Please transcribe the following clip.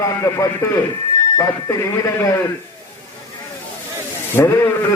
10 10 நிமிடங்கள் நிறைவுற்று.